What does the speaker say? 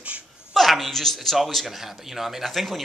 Well, I mean, it's always going to happen. You know, I mean, I think when